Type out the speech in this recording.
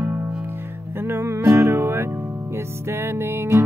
And no matter what is standing in